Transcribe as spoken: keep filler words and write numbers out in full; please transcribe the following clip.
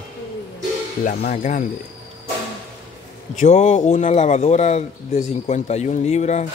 La más grande. Yo una lavadora de cincuenta y una libras.